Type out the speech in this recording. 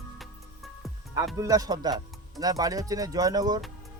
আবদুল্লাহ সর্দার, ওনার বাড়ি হচ্ছে না জয়নগর।